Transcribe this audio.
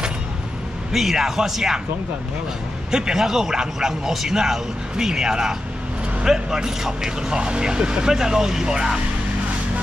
你啦，看啥？庄长要来。彼边还阁有人，有人无神啊，你尔啦。欸，无你靠边阁靠后壁，欲食鲈鱼无啦？